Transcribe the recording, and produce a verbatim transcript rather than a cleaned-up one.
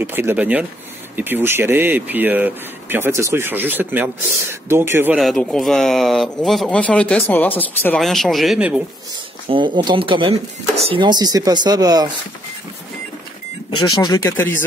Le prix de la bagnole, et puis vous chialez, et puis, euh, puis en fait ça se trouve il change juste cette merde. Donc euh, voilà, donc on va, on va, on va faire le test, on va voir, ça se trouve ça va rien changer, mais bon, on, on tente quand même. Sinon si c'est pas ça, bah je change le catalyseur.